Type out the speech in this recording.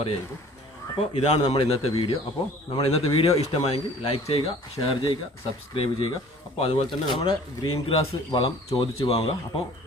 ആയിരിക്കും. അപ്പോൾ ഇതാണ് നമ്മുടെ ഇന്നത്തെ വീഡിയോ. അപ്പോൾ നമ്മുടെ ഇന്നത്തെ വീഡിയോ ഇഷ്ടമായെങ്കിൽ ലൈക്ക് ചെയ്യുക, ഷെയർ ചെയ്യുക, സബ്സ്ക്രൈബ് ചെയ്യുക. അപ്പോൾ അതുപോലെ തന്നെ നമ്മുടെ ഗ്രീൻ ഗ്രാസ് വളം ചോദിച്ച് വാങ്ങുക. അപ്പോൾ